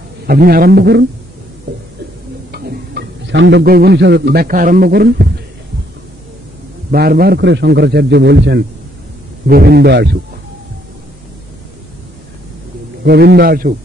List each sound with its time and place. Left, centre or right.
0.3 s a man's voice: right
2.5 s a man's voice: right
6.9 s a man's voice: right
13.0 s a man's voice: right